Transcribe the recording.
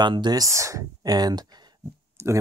Done this, and